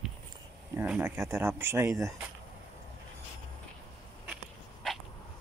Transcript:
Yan, nakatara pcayda.